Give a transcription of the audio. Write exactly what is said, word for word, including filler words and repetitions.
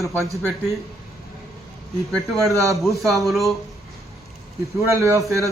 పంచిపెట్టి ఈ పెట్టుబడిదారు భూస్వాములు, ఈ ఫ్యూడల్ వ్యవస్థ.